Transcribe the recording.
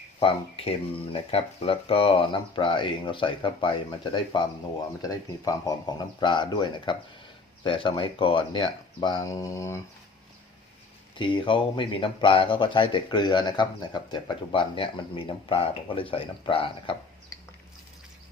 ความเค็มนะครับ แล้วก็น้ำปลาเองเราใส่เข้าไป มันจะได้ความนัว มันจะได้มีความหอมของน้ำปลาด้วยนะครับ แต่สมัยก่อนเนี่ยบางทีเขาไม่มีน้ำปลาเขาก็ใช้แต่เกลือนะครับ แต่ปัจจุบันเนี่ยมันมีน้ำปลาผมก็เลยใส่น้ำปลานะครับ